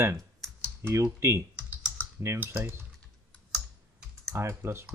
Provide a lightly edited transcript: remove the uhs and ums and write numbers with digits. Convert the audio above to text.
Then ut name size I plus.